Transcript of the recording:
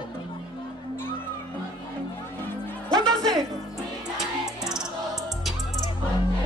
Unu sing.